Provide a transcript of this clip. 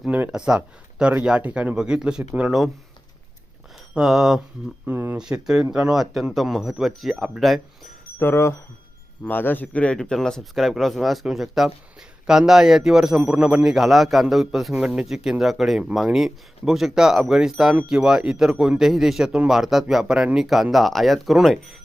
नवीन असाल तर या ठिकाणी बघितलं शेतकरी मित्रांनो, अत्यंत महत्त्वाची अपडेट आहे. तर माझा शेतकरी यूट्यूब चॅनलला सबस्क्राईब करा, सुमास करू शकता. कांदा आयातीवर संपूर्ण बंदी घाला, कांदा उत्पादक संघटनेची केंद्राकडे मागणी. बघू शकता, अफगाणिस्तान किंवा इतर कोणत्याही देशातून भारतात व्यापाऱ्यांनी कांदा आयात करू नये.